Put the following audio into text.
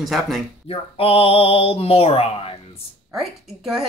Happening. You're all morons. All right, go ahead.